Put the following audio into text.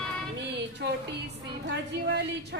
मी छोटीशी भाजीवाली.